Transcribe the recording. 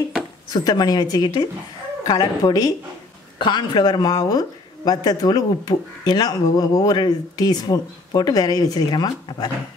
சுத்தம் பண்ணி வச்சுக்கிட்டு கலர் பொடி, கார்ன்ஃப்ளவர் மாவு, வத்தத்தூள், உப்பு எல்லாம் ஒவ்வொரு டீஸ்பூன் போட்டு விரைவி வச்சுருக்கிறேம்மா. பாருங்கள்.